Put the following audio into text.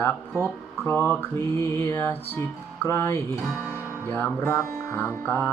ากพบคลอเคลียชิดใกล้ ยามรักห่างกา